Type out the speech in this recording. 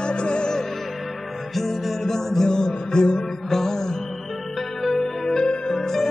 En el baño de un bar.